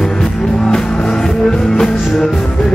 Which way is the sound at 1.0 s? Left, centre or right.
Centre.